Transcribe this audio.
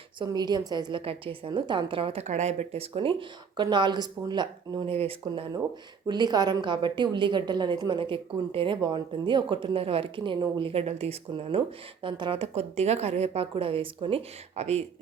So medium సైజులో cut చేశాను. దాని తర్వాత కడాయి పెట్టేసుకొని ఒక 4 స్పూన్ల నూనె వేసుకున్నాను. ఉల్లికారం కాబట్టి ఉల్లిగడ్డలు అనేది మనకి ఎక్కువ ఉంటేనే బాగుంటుంది. 1.5 వరకు నేను ఉల్లిగడ్డలు తీసుకున్నాను. దాని తర్వాత కొద్దిగా కరివేపాకు కూడా వేసుకొని అవి.